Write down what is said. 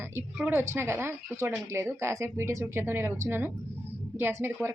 ఇప్పుడు కూడా వచ్చినా కదా, కూర్చోవడానికి లేదు. కాసేపు వీడియో షూట్ చేద్దామని ఇలా కూర్చున్నాను. గ్యాస్ మీద కూర.